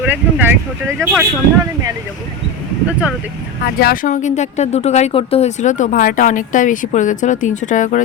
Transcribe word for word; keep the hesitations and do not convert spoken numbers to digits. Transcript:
একদম ডাইরেক্ট হোটেলে যাবো আর সন্ধ্যাবেলা ম্যালে যাবো। তো চলো দেখি। আর যাওয়ার সময় কিন্তু একটা দুটো গাড়ি করতে হয়েছিল, তো ভাড়াটা অনেকটাই বেশি পড়ে গেছিলো, তিনশো টাকা করে।